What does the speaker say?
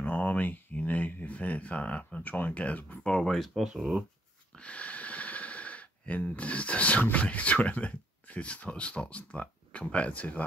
Army, you know, if that happened, try and get as far away as possible into some place where it's not that competitive.